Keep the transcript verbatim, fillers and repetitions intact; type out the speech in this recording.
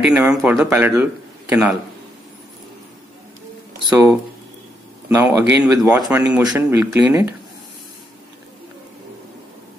Millimeters for the palatal canal. So now again with watch winding motion we'll clean it.